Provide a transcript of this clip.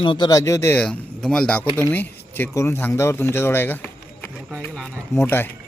नव्हतं राजू, ते तुम्हाला दाखवतो मी, चेक करून सांगतावर तुमच्याजवळ आहे का? मोठा आहे की लहान आहे? मोठा आहे.